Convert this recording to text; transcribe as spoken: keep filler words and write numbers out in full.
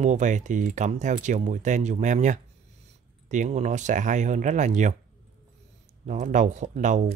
Mua về thì cắm theo chiều mũi tên dùm em nhé. Tiếng của nó sẽ hay hơn rất là nhiều. Nó đầu đầu.